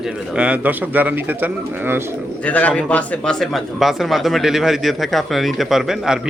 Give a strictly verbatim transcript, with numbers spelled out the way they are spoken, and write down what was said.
আহ, দর্শক যারা নিতে চান আহ, যে জায়গায় আমি বাসে বাসের মাধ্যমে বাসের মাধ্যমে ডেলিভারি দিয়ে থাকে, আপনারা নিতে পারবেন। আর।